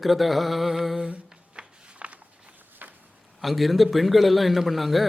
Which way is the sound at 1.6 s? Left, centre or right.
Right.